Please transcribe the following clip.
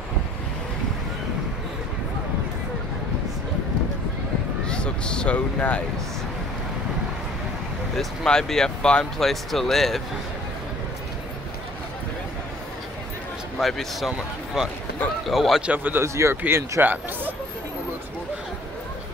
This looks so nice. This might be a fun place to live. This might be so much fun. Oh, go watch out for those European traps.